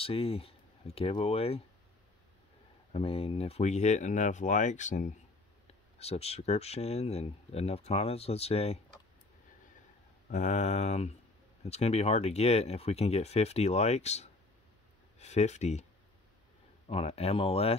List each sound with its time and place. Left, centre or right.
0.0 s speech: left
2.9 s speech: left
10.3 s speech: left
16.8 s speech: left